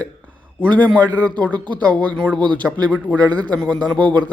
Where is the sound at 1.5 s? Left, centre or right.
Right.